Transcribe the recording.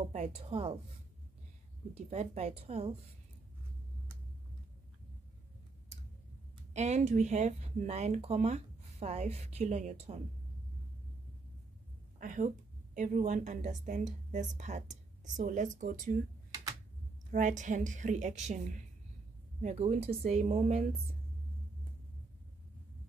By 12. We divide by 12 and we have 9.5 kilonewton. I hope everyone understands this part. So let's go to right hand reaction. We are going to say moments.